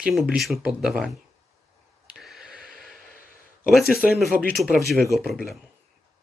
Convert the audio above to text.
Jakiemu byliśmy poddawani. Obecnie stoimy w obliczu prawdziwego problemu.